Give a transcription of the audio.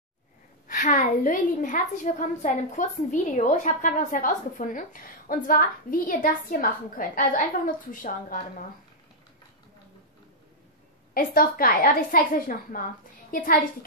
Hallo ihr Lieben, herzlich willkommen zu einem kurzen Video. Ich habe gerade was herausgefunden. Und zwar, wie ihr das hier machen könnt. Also einfach nur zuschauen gerade mal. Ist doch geil. Warte, ich zeige es euch nochmal. Jetzt halte ich die